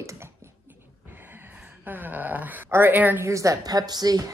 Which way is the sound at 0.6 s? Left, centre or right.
Right.